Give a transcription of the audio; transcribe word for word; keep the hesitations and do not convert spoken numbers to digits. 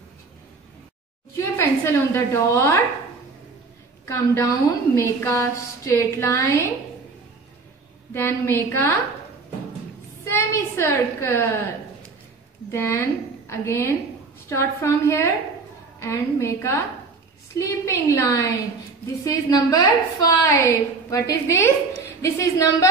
Put your pencil on the dot. Come down, make a straight line. Then make a semicircle. Then again start from here and make a sleeping line. This is number five. What is this? This is number